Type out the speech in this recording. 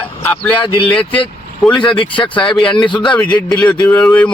आपल्या जिल्ह्याचे पोलीस अधीक्षक साहेब यांनी सुद्धा व्हिजिट दिली होती वेळोवेळी.